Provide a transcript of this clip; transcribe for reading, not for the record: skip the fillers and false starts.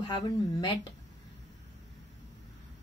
Haven't met.